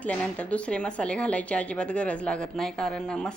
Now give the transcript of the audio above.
घातल्यानंतर दुसरे मसाले घालायची अजिबात गरज लागत नाही, कारण.